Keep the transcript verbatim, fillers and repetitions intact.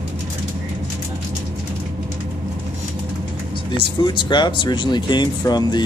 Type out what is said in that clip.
So these food scraps originally came from the